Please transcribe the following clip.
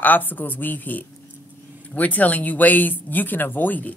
Obstacles we've hit. We're telling you ways you can avoid it.